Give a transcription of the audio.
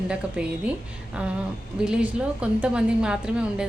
ఉండకపోయేది. విలేజ్లో కొంతమందికి మాత్రమే ఉండేది.